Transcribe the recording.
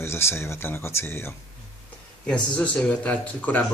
Az összejövetelnek a célja? Igen, ezt az összejövetelt korábban.